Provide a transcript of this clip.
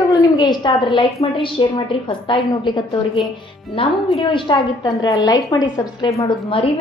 ನಿಮಗೆ ಇಷ್ಟ ಆದರೆ ಲೈಕ್ ಮಾಡಿರಿ, ಶೇರ್ ಮಾಡಿರಿ. ಹೊಸದಾಗಿ ನೋಡ್ಲಿಕ್ಕತ್ತವ್ರಿಗೆ ನಮ್ಮ ವಿಡಿಯೋ ಇಷ್ಟ ಆಗಿತ್ತಂದ್ರೆ ಲೈಕ್ ಮಾಡಿ, ಸಬ್ಸ್ಕ್ರೈಬ್ ಮಾಡೋದು ಮರಿಬೇಡಿ.